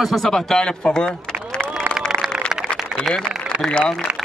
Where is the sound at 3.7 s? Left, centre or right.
Left.